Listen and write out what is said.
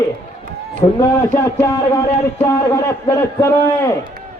सुंदर अशा चार गाड्या आणि चार गाड्यात लढत चालू आहे.